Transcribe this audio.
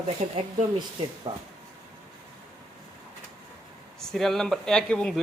দেখেন একদম স্ট্রেট পা। সিরিয়াল নাম্বার 1 এবং 2।